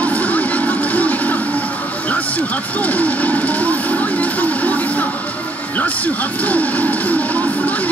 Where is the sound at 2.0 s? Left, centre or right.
Left.